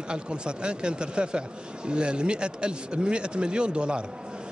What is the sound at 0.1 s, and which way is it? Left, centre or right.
Speech, right.